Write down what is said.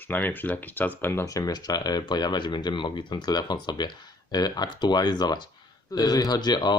Przynajmniej przez jakiś czas będą się jeszcze pojawiać i będziemy mogli ten telefon sobie aktualizować. Jeżeli chodzi o